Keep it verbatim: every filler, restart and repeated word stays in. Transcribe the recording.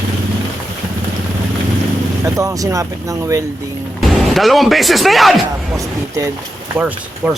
Ito ang sinapit ng welding. Dalawang beses na yan! Tapos fitted four, four.